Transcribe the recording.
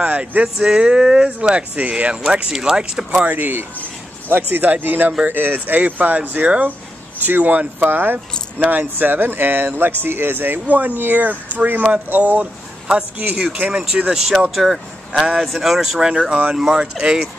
Alright, this is Lexi, and Lexi likes to party. Lexi's ID number is A5021597, and Lexi is a 1 year, 3 month old husky who came into the shelter as an owner surrender on March 8th.